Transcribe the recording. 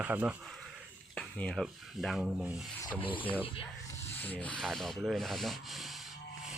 นะครับเนาะ นี่ครับดังมองจมูกนี่ครับ นี่ขาดออกไปเลยนะครับเนาะ